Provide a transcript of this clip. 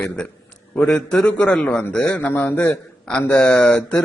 போயிருது. ஒரு திருக்குறள் வந்து நம்ம வந்து அந்த